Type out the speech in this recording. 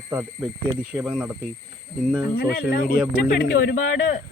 വ്യക്തി അധിക്ഷേപം നടത്തി. ഇന്ന് സോഷ്യൽ മീഡിയ ഒറ്റപ്പെടുത്തി ഒരുപാട്.